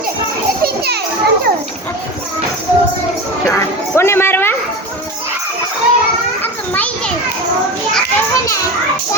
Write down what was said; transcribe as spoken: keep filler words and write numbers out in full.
હા, કોને મારવા?